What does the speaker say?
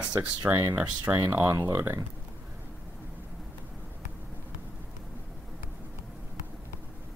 Elastic strain or strain on loading.